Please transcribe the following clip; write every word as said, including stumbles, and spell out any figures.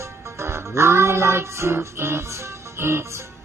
I like to eat, eat.